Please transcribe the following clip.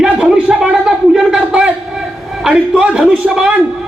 या धनुष्यबाणाचा पूजन करतायत आणि तो धनुष्यबाण.